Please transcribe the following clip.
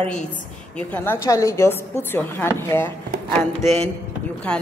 It. You can actually just put your hand here and then you can.